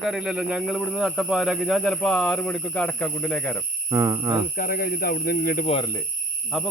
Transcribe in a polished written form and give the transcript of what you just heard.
അറിയില്ലല്ലോ, ഞങ്ങൾ ഇവിടുന്ന് നട്ടപ്പാരാക്കി. ഞാൻ ചിലപ്പോ 6 മണിക്കൊക്കെ അടക്കാക്കുണ്ടിലേക്കാരം. നമസ്കാരം കഴിഞ്ഞിട്ട് അവിടുന്ന് ഇങ്ങോട്ട് പോകാറില്ലേ. അപ്പൊ.